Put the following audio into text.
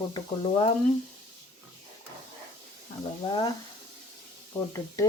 போட்டுக்கொள்ளுவோம். அளவாக போட்டுட்டு.